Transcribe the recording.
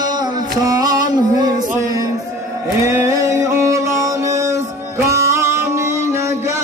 Sultan Hüseyin, ey olan öz qanına.